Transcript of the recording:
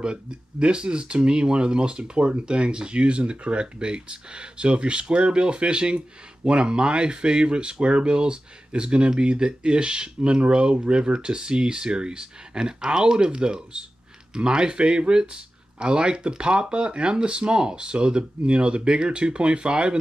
But this is, to me, one of the most important things is using the correct baits. So if you're squarebill fishing, one of my favorite squarebills is going to be the Ish Monroe River to Sea series. And out of those, my favorites, I like the Papa and the small. So the, you know, the bigger 2.5 and